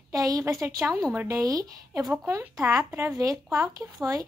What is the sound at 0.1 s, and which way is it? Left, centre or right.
A woman's voice, right.